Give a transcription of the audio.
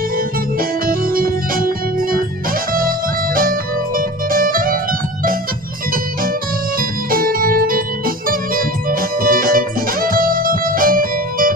(no speech)